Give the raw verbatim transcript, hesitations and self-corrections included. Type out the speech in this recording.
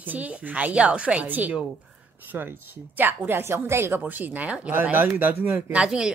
气还要帅气。还有帅气。 자, 우리 학생 혼자 읽어볼 수 있나요? 읽어봐요. 아, 나중에 나중에 할게요. 나중에.